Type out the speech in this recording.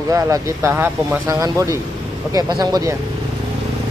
Juga lagi tahap pemasangan bodi. Oke, pasang bodinya.